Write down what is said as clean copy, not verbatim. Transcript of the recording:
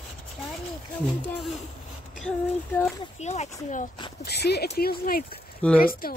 Daddy, can we go? It feel like snow. Look, see, it feels like Look. Crystal.